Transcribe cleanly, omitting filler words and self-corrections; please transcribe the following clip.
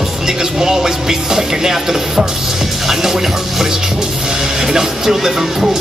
Niggas will always be second after the first. I know it hurts, but it's truth. And I'm still living proof.